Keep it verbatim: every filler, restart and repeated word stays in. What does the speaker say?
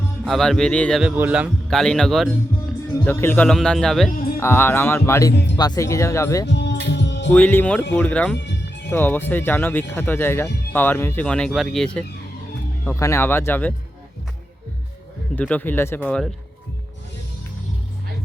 আবার বেরিয়ে যাবে বললাম কালীনগর, দক্ষিণ কলমদান যাবে। আর আমার বাড়ির পাশেই গিয়ে যাবে কুইলি মোড়, গুড়গ্রাম। তো অবশ্যই জানো বিখ্যাত জায়গা, পাওয়ার মিউজিক অনেকবার গিয়েছে ওখানে, আবার যাবে। দুটো ফিল্ড আছে পাওয়ারের।